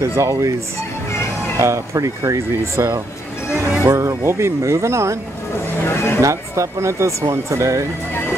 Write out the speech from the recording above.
Is always pretty crazy, so we'll be moving on. Not stopping at this one today.